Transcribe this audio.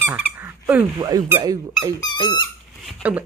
봐. 어이구, 아이고, 아이고, 아이고, 아이고.